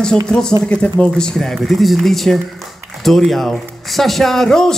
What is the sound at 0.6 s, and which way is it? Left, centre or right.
Speech, centre.